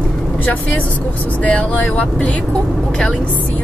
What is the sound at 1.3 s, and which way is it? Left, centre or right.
A woman's voice, centre.